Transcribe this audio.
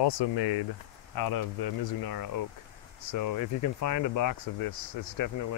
Also made out of the Mizunara oak. So if you can find a box of this, it's definitely